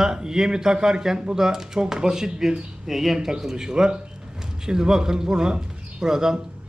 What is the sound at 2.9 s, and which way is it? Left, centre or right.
Speech, centre.